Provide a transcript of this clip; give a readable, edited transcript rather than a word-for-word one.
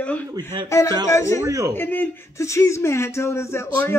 We had found Oreo. And then the cheese man had told us that Oreo.